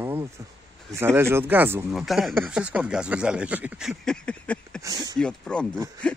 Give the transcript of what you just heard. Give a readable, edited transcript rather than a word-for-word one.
No to zależy od gazu. No tak, no wszystko od gazu zależy. I od prądu.